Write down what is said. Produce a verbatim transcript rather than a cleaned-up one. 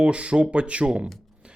Що почом.